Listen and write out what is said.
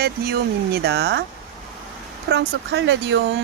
칼레디움입니다. 프랑스 칼레디움.